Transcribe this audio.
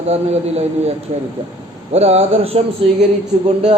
സാധാരണഗതിയിൽ അതിന് വ്യാഖ്യാനിക്കാം. ഒരാദർശം സ്വീകരിച്ചുകൊണ്ട്.